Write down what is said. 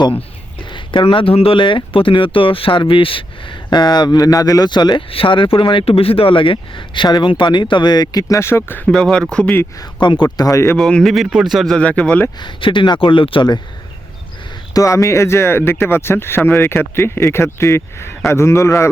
কম, কেননা ধুন্দলে প্রতিনিয়ত সার বিষ না দিলেও চলে। সারের পরিমাণ একটু বেশি দেওয়া লাগে, সার এবং পানি, তবে কীটনাশক ব্যবহার খুবই কম করতে হয় এবং নিবিড় পরিচর্যা যাকে বলে সেটি না করলেও চলে। তো আমি এই যে দেখতে পাচ্ছেন সামনের এই ক্ষেতটি ধুন্দল।